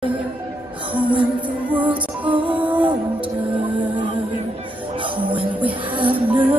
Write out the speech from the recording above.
When the world's older, when we have no.